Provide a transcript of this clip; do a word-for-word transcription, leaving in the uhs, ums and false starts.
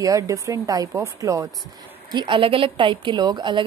Different type of clothes, कि अलग अलग टाइप के लोग अलग।